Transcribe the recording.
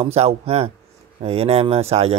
Không sâu ha. Thì anh em xài dần.